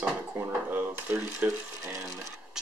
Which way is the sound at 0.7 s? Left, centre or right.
Right.